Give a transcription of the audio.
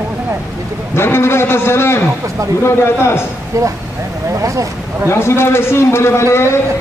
Jangan duduk atas jalan, duduk di atas. Yang sudah vaksin boleh balik.